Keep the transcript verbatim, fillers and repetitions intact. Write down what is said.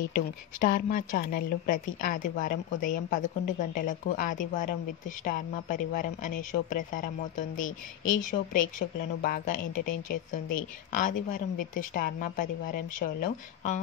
Star మా ఛానల్లో ప్రతి ఆదివారం ఉదయం పదకొండు గంటలకు ఆదివారం విత్ స్టార్ మా పరివారం అనే షో ప్రసారమవుతుంది. ఈ షో ప్రేక్షకులను బాగా ఎంటర్టైన్ చేస్తుంది. ఆదివారం విత్ స్టార్ మా పరివారం షోలో.